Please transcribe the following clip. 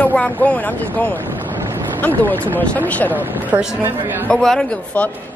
Know where I'm going. I'm just going. I'm doing too much. Let me shut up. Personal. Oh, well, I don't give a fuck.